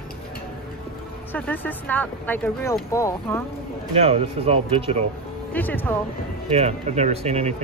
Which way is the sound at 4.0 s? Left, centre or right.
Centre.